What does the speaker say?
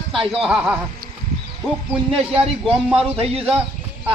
તારી હા હા હા, ખૂબ પુણ્યશાળી ગોમ મારું થઈ ગયું છે.